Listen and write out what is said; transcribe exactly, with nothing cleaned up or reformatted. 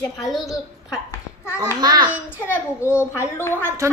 이제 발로도 발 엄마. 하나님 채를 보고 발로 한.